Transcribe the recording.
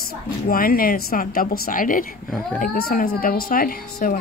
One, and it's not double-sided. Okay. Like this one has a double side, so.